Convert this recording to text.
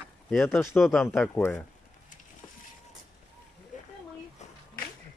Это что там такое? Это мы.